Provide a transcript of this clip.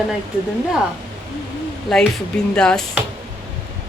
ಜನ ಇತ್ತದಂಡ ಲೈಫ್ ಬಿಂದಾಸ್.